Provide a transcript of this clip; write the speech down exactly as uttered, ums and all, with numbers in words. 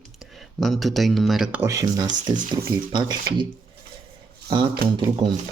Mam tutaj numerek osiemnasty z drugiej paczki, a tą drugą